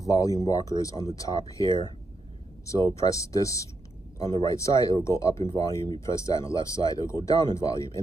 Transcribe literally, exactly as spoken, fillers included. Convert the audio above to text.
Volume rockers on the top here. So press this on the right side, it'll go up in volume. You press that on the left side, it'll go down in volume. And